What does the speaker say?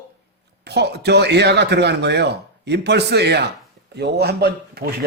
저 air가 들어가는 거예요. Impulse air. 요거 한번 보시겠습니다.